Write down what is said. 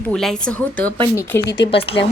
बोलायचं होतं, पण निखिल तिथे बसल्यामुळे.